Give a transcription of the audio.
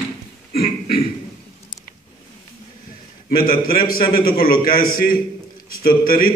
Μετατρέψαμε το Κολοκάσι στο τρίτο.